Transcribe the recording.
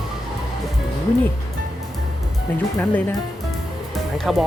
โอ้โหนี่ ในยุคนั้นเลยนะครับ หนังคาวบ